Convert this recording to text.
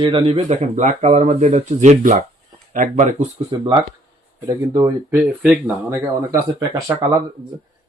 এটা নিবে। দেখেন ব্ল্যাক কালারের মধ্যে এটা হচ্ছে জেড ব্ল্যাক, একবারে কুসকুসে ব্ল্যাক। এটা কিন্তু ওই ফেক না, অনেকটা আছে ফ্যাকাশা কালার।